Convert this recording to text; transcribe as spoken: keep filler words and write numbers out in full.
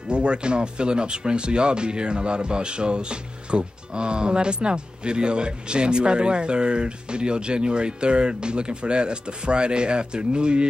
We're working on filling up spring, so y'all be hearing a lot about shows. Cool. Um, Well, let us know. Video January third. Video January third. Be looking for that. That's the Friday after New Year.